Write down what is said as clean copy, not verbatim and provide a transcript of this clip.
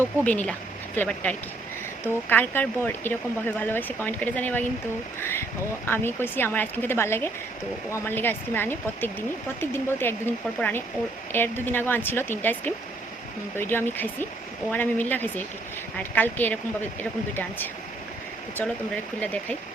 Choco vanilla ফ্লেভারটা আর কি। তো কার কার বর এরকমভাবে ভালোবাসে কমেন্ট করে জানাবা কিন্তু। ও আমি কইছি আমার আইসক্রিম খেতে ভালো লাগে, তো ও আমার লেগে আইসক্রিম আনে প্রত্যেক দিনই, প্রত্যেক দিন বলতে এক দুদিন পর পর আনে। ওর এর দুদিন আগে আনছিল 3টা আইসক্রিম, তো এটিও আমি খাইছি, ও আর আমি মিল্লা খাইছি আর কি। আর কালকে এরকমভাবে এরকম দুইটা আনছে। তো চলো তোমরা খুললে দেখাই।